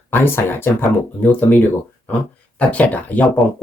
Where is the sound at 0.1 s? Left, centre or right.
Left.